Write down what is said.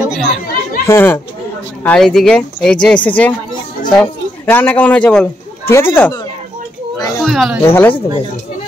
হ্যাঁ, আর এইদিকে এই যে এসেছে সব। রান্না কেমন হয়েছে বলো? ঠিক আছে তো? ভালো হয়েছে তো? বেশ।